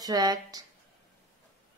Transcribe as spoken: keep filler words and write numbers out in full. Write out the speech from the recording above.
Tract.